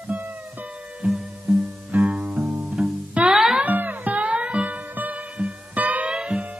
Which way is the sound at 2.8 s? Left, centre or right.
Right.